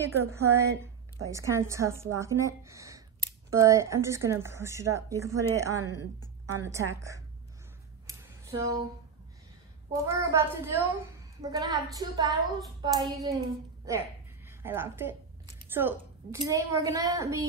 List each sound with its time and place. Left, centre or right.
0.0 s a woman's voice: centre
8.1 s a sound: centre
10.0 s a woman's voice: centre
14.6 s a woman's voice: centre